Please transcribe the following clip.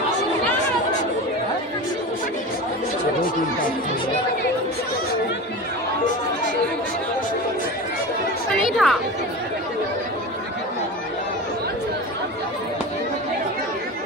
नहीं था।